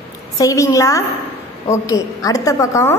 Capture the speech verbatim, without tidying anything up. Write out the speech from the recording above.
செய்வீங்களா? ஓகே, அடுத்த பக்கம்.